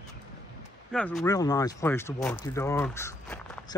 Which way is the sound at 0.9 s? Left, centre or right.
Centre.